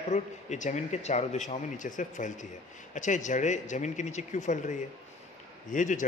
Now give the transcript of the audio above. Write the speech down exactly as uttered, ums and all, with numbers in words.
Root ये ज़मीन के चारों दिशाओं में नीचे से फैलती है। अच्छा, ये जड़ें ज़मीन के नीचे क्यों फैल रही है? ये जो।